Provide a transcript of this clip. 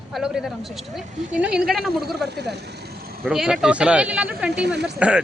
ಅಲ್ಲೊಬ್ರು ಇದ್ದಾರೆ ನಮ್ಮ ಸಿಸ್ಟರ್. ಇನ್ನು ಹಿಂದ್ಗಡೆ ನಮ್ಮ ಹುಡುಗರು ಬರ್ತಿದ್ದಾರೆ. ಏನು ಮೇಡಮ್, ಈ ಸಲ ಟೋಟಲ್ ಏನಿಲ್ಲ ಅಂದ್ರೆ 20 ಮೆಂಬರ್ಸ್.